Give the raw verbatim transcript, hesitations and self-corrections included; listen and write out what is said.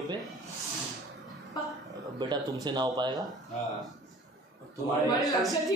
पे बेटा तुमसे ना हो पाएगा। हाँ। तुम्हारे। तुम्हारे लक्षण।